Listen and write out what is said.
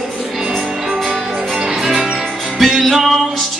Belongs.